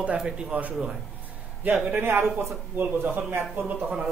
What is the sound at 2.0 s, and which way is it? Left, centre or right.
A man's voice, right.